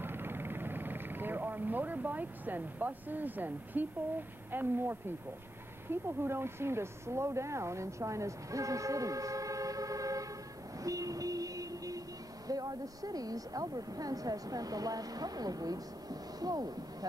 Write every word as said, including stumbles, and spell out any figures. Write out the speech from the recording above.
There are motorbikes and buses and people and more people. People who don't seem to slow down in China's busy cities. They are the cities Albert Pence has spent the last couple of weeks slowly.